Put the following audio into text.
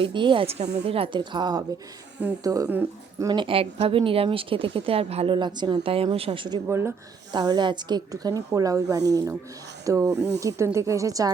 দিয়েই আজকে আমাদের রাতের খাওয়া হবে। তো মানে একভাবে নিরামিষ খেতে খেতে আর ভালো লাগছে না, তাই আমার শাশুড়ি বলল তাহলে আজকে একটুখানি পোলাওই বানিয়ে নাও। তো কীর্তন থেকে এসে চা।